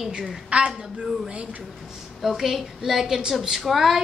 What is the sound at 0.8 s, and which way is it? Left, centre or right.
Speech, right.